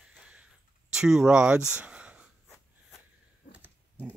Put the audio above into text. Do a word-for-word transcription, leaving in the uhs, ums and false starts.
Two rods.